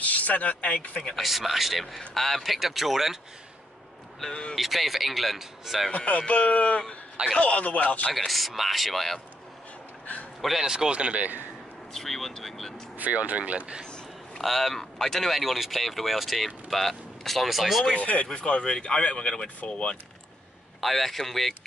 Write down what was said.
Sent an egg thing at me. I smashed him. Picked up Jordan. Hello. He's playing for England, so. Boo! Come on, the Welsh. I'm going to smash him, I am. What do you think the score's going to be? 3-1 to England. 3-1 to England. I don't know anyone who's playing for the Wales team, but as long as I score. From what we've heard, we've got a really. I reckon we're going to win 4-1. I reckon we're.